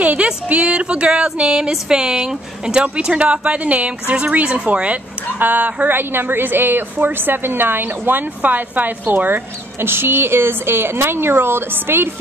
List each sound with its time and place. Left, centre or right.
0.0 s speech: right
5.9 s a woman's voice: right